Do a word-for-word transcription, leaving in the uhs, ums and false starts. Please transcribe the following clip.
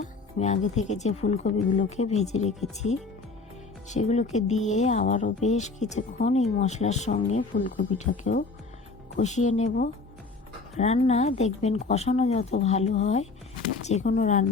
আমি আগে থেকে যে ফুলকপিগুলোকে ভেজে রেখেছি সেগুলোকে দিয়ে আবারও বেশ কিছুক্ষণ এই মশলার সঙ্গে ফুলকপিটাকেও কষিয়ে নেব। রান্না দেখবেন কষানো যত ভালো হয়, যে কোনো রান্না।